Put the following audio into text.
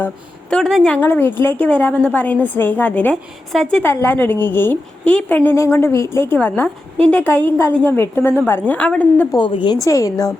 തുടർന്ന് ഞങ്ങൾ വീട്ടിലേക്ക് വരാമെന്ന് പറയുന്ന ശ്രീകാന്തിനെ സച്ചി തല്ലാനൊരുങ്ങുകയും ഈ പെണ്ണിനെ കൊണ്ട് വീട്ടിലേക്ക് വന്നാൽ നിന്റെ കൈയും കാലും ഞാൻ വെട്ടുമെന്നും പറഞ്ഞ് അവിടെ നിന്ന് പോവുകയും ചെയ്യുന്നു.